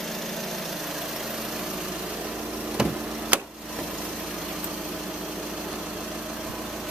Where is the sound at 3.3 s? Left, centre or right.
Right.